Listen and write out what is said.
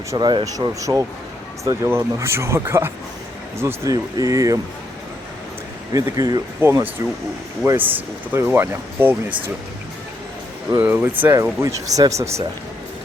Вчора я йшов, зустрів одного чувака, зустрів, і він такий повністю весь в татуюваннях, повністю. Лице, обличчя, все-все-все.